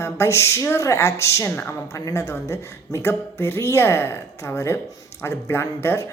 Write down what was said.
By shear action அவன் பண்ணினது வந்து மிகப்பெரிய தவறு, அது பிளண்டர்.